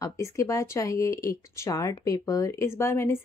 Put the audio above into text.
अब इसके बाद चाहिए एक चार्ट पेपर। इस बार मैंने